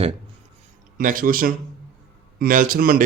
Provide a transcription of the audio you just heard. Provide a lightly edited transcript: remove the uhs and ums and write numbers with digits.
ہے۔ Next question, Nelson Mandela.